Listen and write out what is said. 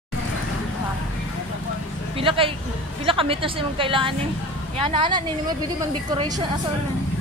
Ha. Pila ka meters imong kailangan ni? Yan ana ni mo pwede bang decoration asa na?